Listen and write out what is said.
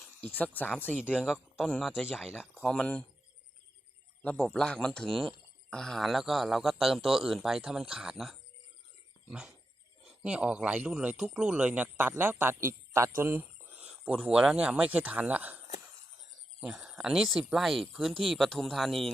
อีกสัก3-4 เดือนก็ต้นน่าจะใหญ่แล้วพอมัน ระบบรากมันถึงอาหารแล้วก็เราก็เติมตัวอื่นไปถ้ามันขาดนะ นี่ออกหลายรุ่นเลยทุกรุ่นเลยเนี่ยตัดแล้วตัดอีกตัดจน ปวดหัวแล้วเนี่ยไม่เคยทันละ เนี่ยอันนี้10 ไร่พื้นที่ปทุมธานี